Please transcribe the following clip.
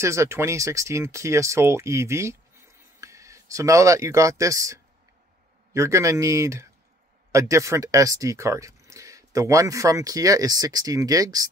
This is a 2016 Kia Soul EV. So now that you got this, you're going to need a different SD card. The one from Kia is 16 gigs.